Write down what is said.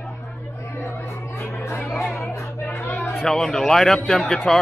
Tell them to light up them guitars.